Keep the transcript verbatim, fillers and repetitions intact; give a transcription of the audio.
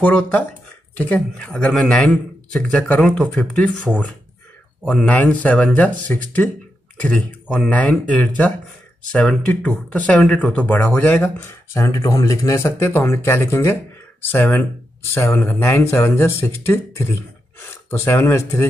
Four होता है, ठीक है। अगर मैं नाइन सिक्स जा करूँ तो फिफ्टी फोर, और नाइन सेवन जा सिक्सटी थ्री, और नाइन एट जा सेवेंटी टू, तो सेवेंटी टू तो बड़ा हो जाएगा। सेवेंटी टू हम लिख नहीं सकते, तो हम क्या लिखेंगे, सेवन सेवन का नाइन सेवन जा सिक्सटी थ्री, तो सेवन में थ्री।